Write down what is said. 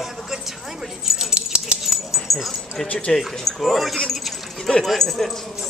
Have a good time, or did you come to get your picture taken? Picture taken, of course. Oh, you're gonna get your, you know what?